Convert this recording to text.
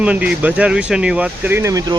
મંડી બજાર વિશેની વાત કરીને મિત્રો.